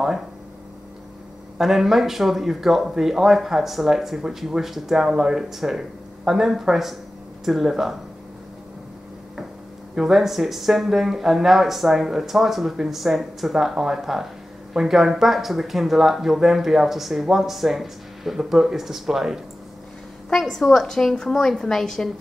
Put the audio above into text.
And then make sure that you've got the iPad selected which you wish to download it to, and then press Deliver. You'll then see it sending, and now it's saying that the title has been sent to that iPad. When going back to the Kindle app, you'll then be able to see once synced that the book is displayed. Thanks for watching. For more information,